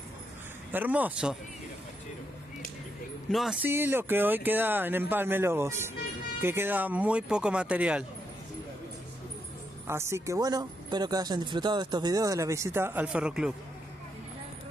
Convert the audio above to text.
Hermoso. No así lo que hoy queda en Empalme Lobos, que queda muy poco material. Así que bueno, espero que hayan disfrutado de estos videos de la visita al Ferroclub.